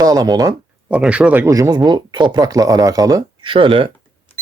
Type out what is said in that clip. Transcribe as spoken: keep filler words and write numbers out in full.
Sağlam olan. Bakın şuradaki ucumuz bu toprakla alakalı. Şöyle.